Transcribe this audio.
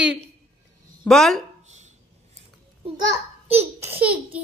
বল।